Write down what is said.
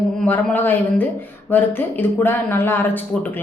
வரமிளகாயை வந்து வறுத்து இது கூட நல்லா அரைச்சி போட்டுக்கலாம்.